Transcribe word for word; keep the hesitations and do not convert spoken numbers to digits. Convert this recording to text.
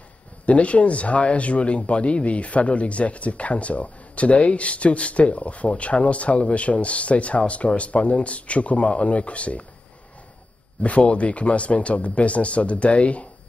The nation's highest ruling body, the Federal Executive Council, today stood still for Channels Television's State House correspondent Chukwuma Onuekwusi. Before the commencement of the business of the day,